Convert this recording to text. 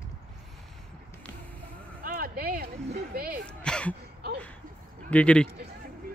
Oh, damn, it's too big. Oh. Giggity.